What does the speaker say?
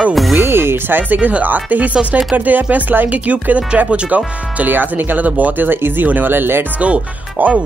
और वेट, शायद से आते ही सब्सक्राइब कर दे। यहाँ पे स्लाइम के क्यूब के अंदर ट्रैप हो चुका हूँ। चलिए यहाँ से निकलना तो बहुत ही ज़्यादा ईजी होने वाला है। Let's go. और।